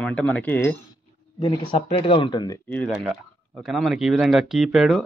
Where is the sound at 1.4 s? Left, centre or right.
Left.